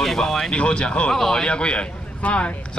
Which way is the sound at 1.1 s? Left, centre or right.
Centre.